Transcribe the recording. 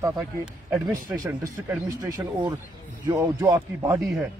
था कि administration, district administration और जो आपकी बॉडी है।